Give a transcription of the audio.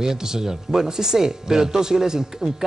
Señor. Bueno, sí sé, pero entonces yo le decía, un